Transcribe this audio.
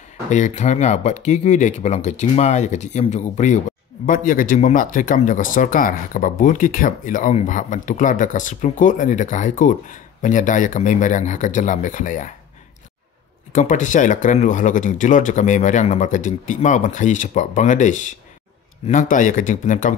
Ya thangnga bat ki ki de ki balong ka jingma ya ka jing em jong ubriu bat ya ka jing mamla trekam jong ka sarkar ka ba bun ki khep ila ong ba ban tuklar da ka Supreme Court ani da ka High Court banya da ya ka mei mariang ha ka jala Meghalaya. Kong Patricia ila kren ru halo ka jing julor ka mei mariang namar ka jing ti mau ban khai chapa Bangladesh nang ta ya ka jing penan kam.